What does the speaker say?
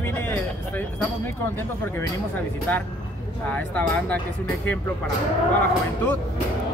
Estamos muy contentos porque venimos a visitar a esta banda que es un ejemplo para toda la juventud.